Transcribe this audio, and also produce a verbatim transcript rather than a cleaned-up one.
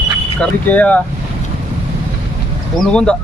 ಕರ್ಲಿಕೆಯ Hungund.